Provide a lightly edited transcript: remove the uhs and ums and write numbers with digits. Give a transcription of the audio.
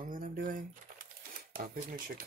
That I'm doing. Please make sure.